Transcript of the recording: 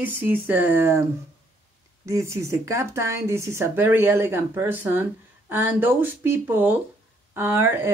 This is the captain. This is a very elegant person, and those people are.